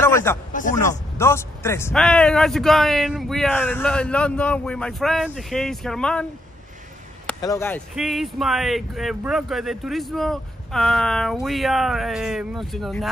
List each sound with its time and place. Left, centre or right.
0.0 s a sound: centre
0.5 s speech: left
0.7 s speech: centre
7.2 s speech: centre